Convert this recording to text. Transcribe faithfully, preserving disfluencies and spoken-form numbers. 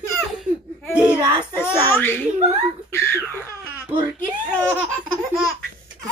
¿Tiraste saliva? ¿Por qué?